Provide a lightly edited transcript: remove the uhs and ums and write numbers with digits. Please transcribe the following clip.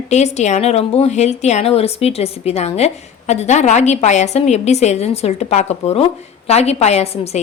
டேஸ்டியான ரொம்பவும் ஹெல்த்தியான ஒரு ஸ்வீட் ரெசிபி தாங்க. அதுதான் ராகி பாயாசம் எப்படி செய்யுதுன்னு சொல்லிட்டு பார்க்க போகிறோம். ராகி பாயாசம்.